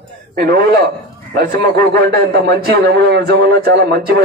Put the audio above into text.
మీ నోముల నరసింహ కొడుకు అంటే ఎంత మంచి, నోముల నరసింహ చాలా మంచి.